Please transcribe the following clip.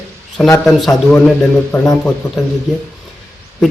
સનાતન સાધુઓને દંડવત પ્રણામ પોતપોતાની જગ્યાએ.